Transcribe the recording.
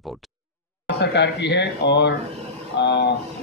सरकार की है और।